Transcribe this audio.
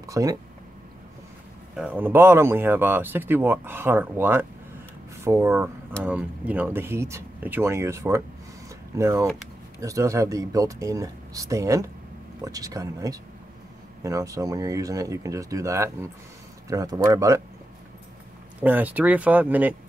Clean it. On the bottom we have a 60 watt, 100 watt for you know, the heat that you want to use for it. Now this does have the built-in stand, which is kind of nice, you know, so when you're using it you can just do that and you don't have to worry about it. Now it's 3 to 5 minute.